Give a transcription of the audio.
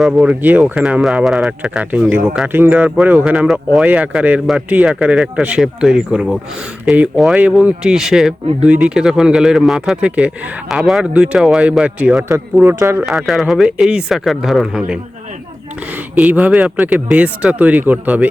বরাবর গিয়ে ওখানে আমরা আবার আর একটা কাটিং দিব। কাটিং দেওয়ার পরে ওখানে আমরা অয় আকারের বা টি আকারের একটা শেপ তৈরি করব। এই অয় এবং টি শেপ দুই দিকে যখন গেল, এর মাথা থেকে আবার দুইটা অয় বা টি, অর্থাৎ পুরোটার আকার হবে এইচ আকার ধারণ হবে। এইভাবে আপনাকে বেসটা তৈরি করতে হবে।